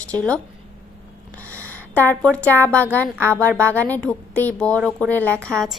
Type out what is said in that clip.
ছিল। তারপর চা বাগান, আবার বাগানে ঢুকতেই বড় করে লেখা আছে।